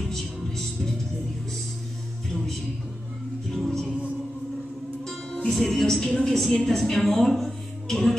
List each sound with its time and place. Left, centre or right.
0.0 s music: centre
3.4 s music: centre
5.5 s a woman's voice: centre